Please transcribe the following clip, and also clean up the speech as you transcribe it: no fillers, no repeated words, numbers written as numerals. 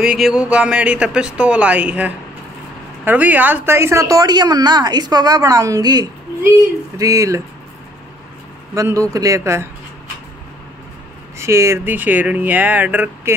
रवि की गुगा मेड़ी तो पिस्तौल आई है। रवि आज तो इसने तोड़िए मन्ना, इस पर वह बनाऊंगी रील। रील बंदूक लेकर। शेर दी शेरनी है, डर के।